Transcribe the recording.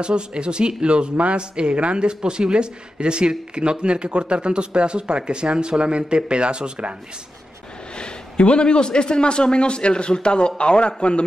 Eso sí, los más grandes posibles, es decir, no tener que cortar tantos pedazos para que sean solamente pedazos grandes. Y bueno amigos, este es más o menos el resultado. Ahora cuando